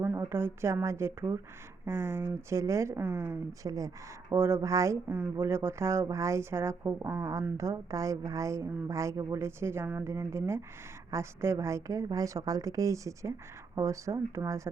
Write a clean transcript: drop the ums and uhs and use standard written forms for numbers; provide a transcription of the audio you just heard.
ওটা হচ্ছে আমার জেঠুর ছেলের ছেলে, ওর ভাই বলে কথা, ভাই ছাড়া খুব অন্ধ, তাই ভাইকে বলেছে জন্মদিনের দিনে আসতে। ভাই সকাল থেকেই এসেছে অবশ্য তোমার সাথে।